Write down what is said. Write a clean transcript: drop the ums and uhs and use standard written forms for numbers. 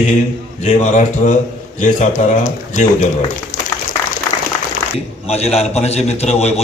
हिंद, जय महाराष्ट्र, जय सातारा, जय उदयनराजे. माझे लहानपणाचे मित्र वैभव.